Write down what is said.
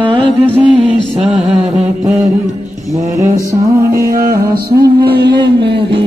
कागजी सारे तेरी, मेरे सोहणिया सुन ले मेरी।